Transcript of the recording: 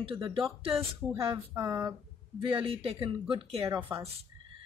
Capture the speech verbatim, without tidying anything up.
To the doctors who have uh, really taken good care of us.